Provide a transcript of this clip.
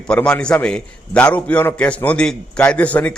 પરમારની સામે દારૂ પીવાનો કેસ નોંધી કાયદેસરની.